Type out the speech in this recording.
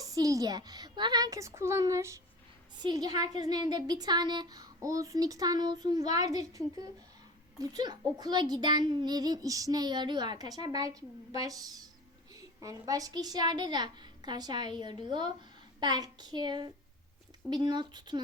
Silgi. Bunlar herkes kullanır. Silgi herkesin evinde bir tane olsun, iki tane olsun vardır çünkü bütün okula gidenlerin işine yarıyor arkadaşlar. Belki yani başka işlerde de arkadaşlar yarıyor. Belki bir not tutma.